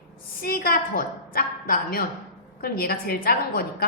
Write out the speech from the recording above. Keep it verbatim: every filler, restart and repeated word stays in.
C가 더 작다면, 그럼 얘가 제일 작은 거니까.